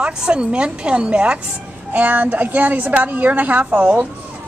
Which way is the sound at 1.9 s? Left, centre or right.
Right.